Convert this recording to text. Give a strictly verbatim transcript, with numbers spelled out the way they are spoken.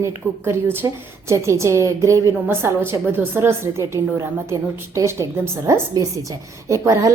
Minute cook કર્યું છે, જેથી જે ગ્રેવીનો મસાલો છે બધો સરસ રીતે ટિંડોરામાં તેનો ટેસ્ટ એકદમ સરસ બેસી જાય. એકવાર.